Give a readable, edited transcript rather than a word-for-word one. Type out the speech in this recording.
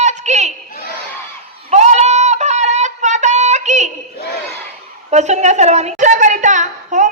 की, बोलो भारत माता की. बसून घ्या सर्वांनी. करिता. हो.